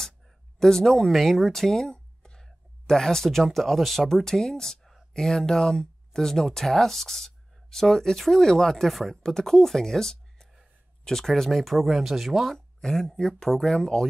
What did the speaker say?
There's no main routine that has to jump to other subroutines, and there's no tasks. So it's really a lot different. But the cool thing is, just create as many programs as you want, and your program, all